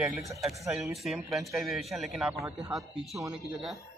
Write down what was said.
अगली एक्सरसाइज होगी same crunch का ही वेरिएशन, लेकिन आप आपके हाथ पीछे होने की जगह।